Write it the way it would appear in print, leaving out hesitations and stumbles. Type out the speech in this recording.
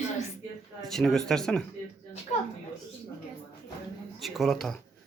İçini göstersene. Çikolata. Çikolata.